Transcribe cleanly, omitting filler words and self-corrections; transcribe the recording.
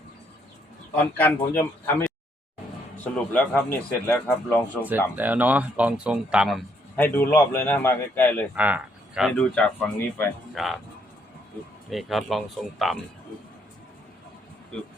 ตอนกันผมจะทำให้สรุปแล้วครับนี่เสร็จแล้วครับรองทรงต่ำ เสร็จแล้วเนาะรองทรงต่ ให้ดูรอบเลยนะมาใกล้ๆเลย ำครับ ให้ดูจากฝั่งนี้ไป ครับนี่ครับรองทรงต่ำ ปึ๊บ